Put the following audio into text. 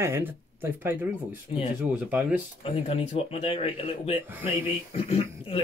And they've paid their invoice, which is always a bonus. I think I need to up my day rate a little bit, maybe. A